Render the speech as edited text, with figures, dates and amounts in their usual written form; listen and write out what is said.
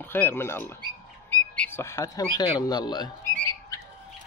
خير من الله، صحتهم خير من الله.